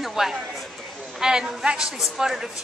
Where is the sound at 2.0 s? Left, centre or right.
Centre.